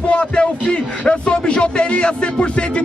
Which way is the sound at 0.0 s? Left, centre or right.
Left.